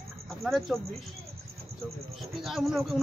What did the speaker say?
আপনার 24।